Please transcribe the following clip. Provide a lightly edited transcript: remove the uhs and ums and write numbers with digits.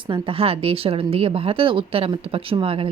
ನಂತಹ ದೇಶಗಳೊಂದಿಗೆ ಭಾರತದ ಉತ್ತರ ಮತ್ತು ಪಶ್ಚಿಮ ಭಾಗಗಳಲ್ಲಿ.